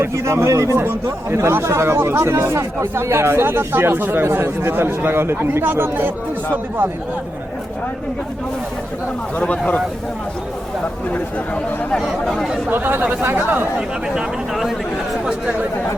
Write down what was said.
একটু কমে বলছে, 4300 টাকা বলছে মন, 4200 টাকা বলছে, 4300 টাকা হলে তিনি বিক্রি করে দেবেন। ধরো।